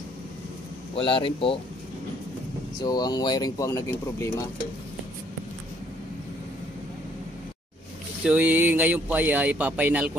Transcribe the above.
Wala rin po. So ang wiring po ang naging problema. So ngayon po ay ipapainal ko.